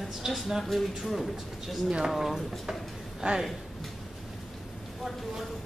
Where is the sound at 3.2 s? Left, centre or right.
Centre.